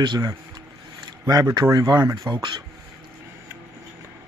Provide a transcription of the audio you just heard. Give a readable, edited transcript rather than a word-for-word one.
Is a laboratory environment, folks.